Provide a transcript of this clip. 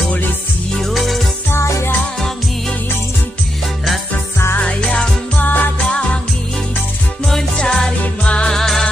Oleh sio sayangi, rasa sayang badangi, mencari.